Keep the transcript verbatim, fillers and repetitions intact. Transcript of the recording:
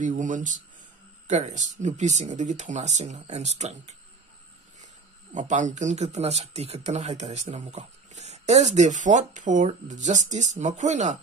Women's courage, ꯅꯨꯄꯤꯁꯤꯡ ꯑꯗꯨꯒꯤ ꯊꯧꯅꯥꯁꯤꯡꯅ, and strength, ꯃꯄꯥꯡꯒꯜ ꯈꯛꯇꯅ, ꯁꯛꯇꯤ ꯈꯛꯇꯅ ꯍꯥꯏꯇꯥꯔꯦ ꯁꯤꯗꯅ ꯑꯃꯨꯛꯀ. As they fought for the justice, ꯃꯈꯣꯏꯅ.